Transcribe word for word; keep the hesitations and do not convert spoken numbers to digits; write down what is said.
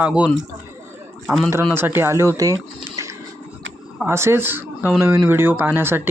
मागून आमंत्रणासाठी आले होते. असेच नवनवीन व्हिडिओ पाहण्यासाठी.